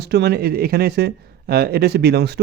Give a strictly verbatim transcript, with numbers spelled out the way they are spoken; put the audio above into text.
Two মানে এ- এখানে এসে আহ, এটা হচ্ছে বিলংস টু।